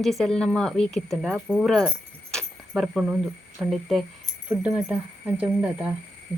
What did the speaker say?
ಒಂಜಿ ಸೆಲ್ ನಮ್ಮ ವೀಕ್ ಇತ್ತುಂಡ ಪೂರ ಬರ್ಪುಂಡು ಉಂದು. ಪಂಡ ಇತ್ತೆ ಫುಡ್ ಮಾತ ಅಂಚ ಉಂಡತ.